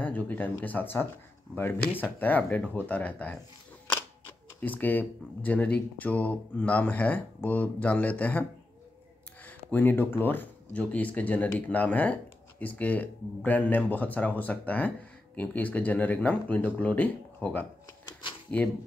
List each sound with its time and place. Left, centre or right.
0.0 s speech: left